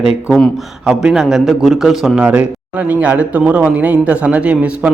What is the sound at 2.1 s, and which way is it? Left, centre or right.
A man's voice, centre.